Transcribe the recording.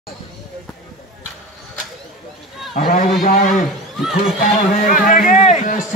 Away we go. Good battle there going into the first.